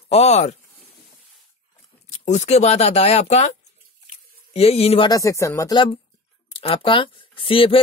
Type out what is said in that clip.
और उसके बाद आता है आपका ये इन्वर्टर सेक्शन, मतलब आपका CFL।